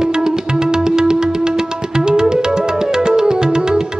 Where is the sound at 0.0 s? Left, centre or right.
Centre.